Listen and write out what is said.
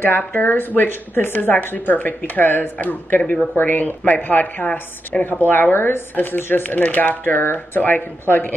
Adapters, which this is actually perfect because I'm gonna be recording my podcast in a couple hours. This is just an adapter so I can plug